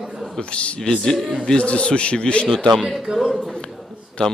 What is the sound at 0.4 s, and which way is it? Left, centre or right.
Speech, left.